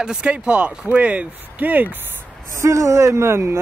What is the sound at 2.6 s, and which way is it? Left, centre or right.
Speech, right.